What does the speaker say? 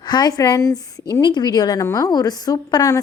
hi friends, இன்றைக்கி வீடியோவில் நம்ம ஒரு சூப்பரான